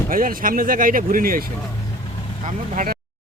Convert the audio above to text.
ভাইজান, সামনে যা গাড়িটা ঘুরে নিয়ে আসেন। সামনে ভাড়া।